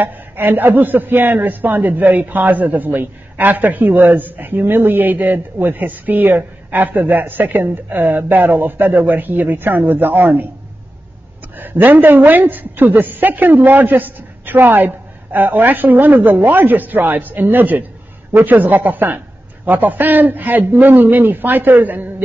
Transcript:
And Abu Sufyan responded very positively after he was humiliated with his fear after that second battle of Badr where he returned with the army. Then they went to the second largest tribe, or actually one of the largest tribes in Najd, which is Ghatafan. Ghatafan had many, many fighters, and